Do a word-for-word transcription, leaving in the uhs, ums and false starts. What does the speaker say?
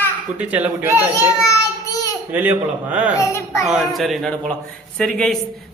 குட்டி செல்ல குட்டி வந்தாச்சு. வெளியே போலாமா? ஆ சரி, நடு போலாம். சரி கைஸ்.